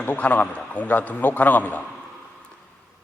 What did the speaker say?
가능합니다. 공자 등록 가능합니다.